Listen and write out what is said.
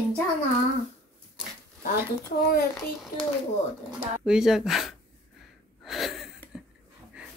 괜찮아. 나도 처음에 삐뚤거든. 의자가.